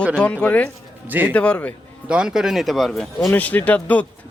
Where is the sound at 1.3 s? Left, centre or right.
Centre.